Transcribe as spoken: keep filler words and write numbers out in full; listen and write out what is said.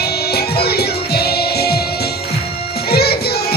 फुलू दे. रुजू.